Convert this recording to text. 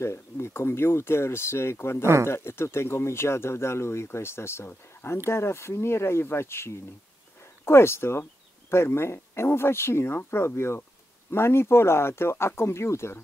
I computers e quant'altro, tutto è incominciato da lui questa storia. Andare a finire ai vaccini. Questo per me è un vaccino proprio manipolato a computer.